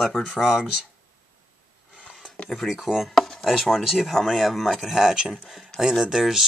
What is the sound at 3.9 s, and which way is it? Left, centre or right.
Speech, centre.